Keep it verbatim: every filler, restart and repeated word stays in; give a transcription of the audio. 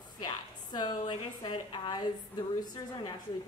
Fat. So like I said, as the roosters are naturally